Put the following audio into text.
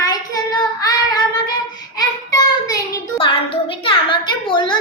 খেলো আর আমাকে একটাও দেয়নি। তো বান্ধবীটা আমাকে বললো।